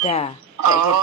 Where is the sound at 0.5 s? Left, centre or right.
Right.